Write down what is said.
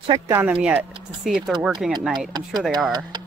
Checked on them yet to see if they're working at night. I'm sure they are.